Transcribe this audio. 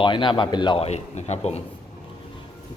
ร้อยหน้าบานเป็นรอยนะครับผม